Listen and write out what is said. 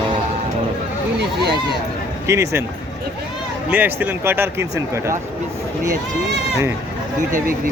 কিনেছি আছে। কিনেছেন? নিয়ে আসছিলেন কয়টা আর কিনছেন কয়টা? 5 পিস নিয়েছি। হ্যাঁ। দুইটা বিক্রি।